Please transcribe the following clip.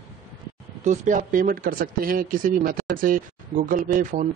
तो उस पर आप पेमेंट कर सकते हैं किसी भी मेथड से, गूगल पे, फ़ोन।